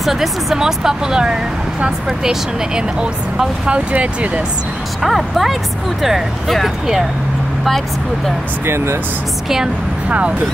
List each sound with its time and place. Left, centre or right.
0.0 s speech: centre; by 4.3 s right
5.0 s speech: centre
8.6 s speech: right
10.0 s speech: right